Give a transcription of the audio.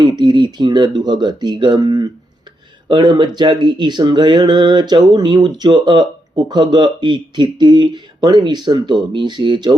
તિરિથીણ દુહગતિગમ. અણમજ્જાગી ઈ સંઘયણ ચૌ નિઉજ્જો અ કુખગ ઈથિતિ પણ વિસંતો મીસે ચૌ.